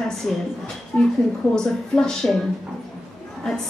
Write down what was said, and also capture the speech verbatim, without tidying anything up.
Potassium, you can cause a flushing at